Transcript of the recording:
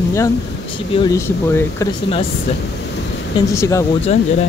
년 12월 25일 크리스마스 현지 시각 오전 11.